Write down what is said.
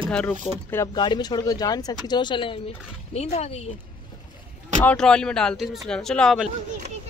घर रुको, फिर अब गाड़ी में छोड़कर जा नहीं सकती। चलो चले, नींद आ गई है और ट्रॉली में डालती हूँ, जाना। चलो आओ।